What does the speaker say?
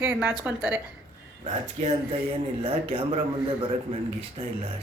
ನಾಚ್ಕೊತಾರೆ. ನಾಚಿಕೆ ಅಂತ ಏನಿಲ್ಲ, ಕ್ಯಾಮ್ರಾ ಮುಂದೆ ಬರೋಕ್ಕೆ ನನಗೆ ಇಷ್ಟ ಇಲ್ಲ.